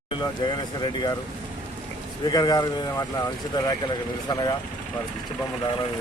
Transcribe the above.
జగదీశ్వర్ రెడ్డి గారు స్పీకర్ గారి మీద మాట్లాడిన అనుచిత వ్యాఖ్యలకు నిరసనగా వారి దిష్టిబొమ్మ తగలడం.